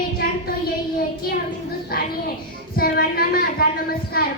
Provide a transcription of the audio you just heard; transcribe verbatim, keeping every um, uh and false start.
पहचान तो यही है कि हम हिंदुस्तानी है. सर्वांना माझा नमस्कार.